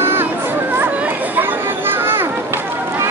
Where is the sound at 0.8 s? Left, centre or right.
Right.